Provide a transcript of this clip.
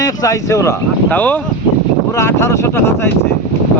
চাইছে ওরা। তাও ওরা 1800 টাকা চাইছে।